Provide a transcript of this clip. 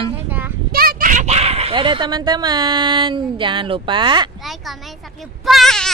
Dadah. Dadah teman-teman. Jangan lupa like, comment, subscribe. Bye.